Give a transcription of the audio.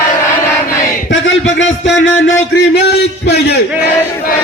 प्रकल्पग्रस्तांना नोकरी मिळालीच पाहिजे.